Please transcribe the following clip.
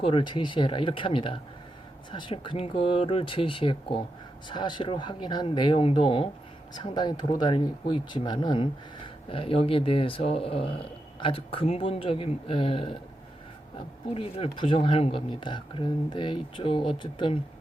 근거를 제시해라 이렇게 합니다. 사실 근거를 제시했고 사실을 확인한 내용도 상당히 돌아다니고 있지만은 여기에 대해서 아주 근본적인 뿌리를 부정하는 겁니다. 그런데 이쪽 어쨌든.